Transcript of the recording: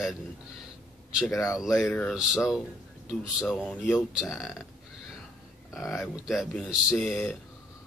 And check it out later or so. Do so on your time. All right, with that being said,